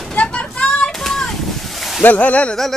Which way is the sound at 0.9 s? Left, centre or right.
Centre.